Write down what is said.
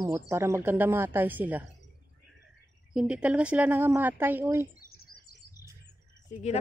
Para magkandamatay sila. Hindi talaga sila nangamatay, oy. Sige na.